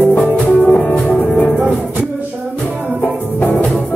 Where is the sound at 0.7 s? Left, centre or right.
Left.